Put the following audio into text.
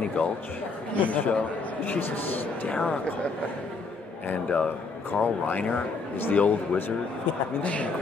Gulch in the show. She's hysterical. And Carl Reiner is the old wizard. I mean, they had